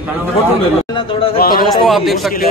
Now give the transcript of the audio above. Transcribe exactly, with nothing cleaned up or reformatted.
तो दोस्तों आप देख सकते हो।